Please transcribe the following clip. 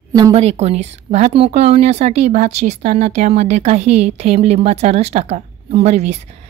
Number 19. भात मोकळा होण्यासाठी भात शिजताना त्यामध्ये काही थेंब लिंबाचा रस टाका. नंबर 20.